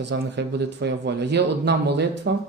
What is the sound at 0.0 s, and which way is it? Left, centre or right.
Speech, right.